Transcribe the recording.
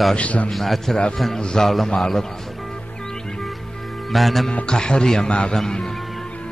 آچدین، اطرافین ظالیم آلیب. منیم قهر یئماغیم.